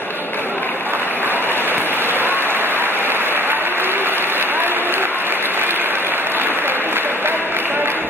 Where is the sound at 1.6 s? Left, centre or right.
Right.